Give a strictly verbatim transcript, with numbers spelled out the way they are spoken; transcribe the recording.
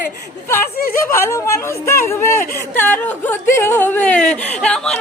পাশে যে ভালো মানুষ থাকবে তারও ক্ষতি হবে। আমার।